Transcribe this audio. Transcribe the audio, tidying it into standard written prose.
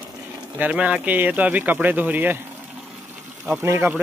घर में आके ये तो अभी कपड़े धो रही है, अपने ही कपड़े।